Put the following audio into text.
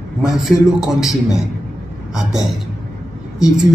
My fellow countrymen, abeg, if you